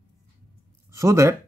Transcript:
So that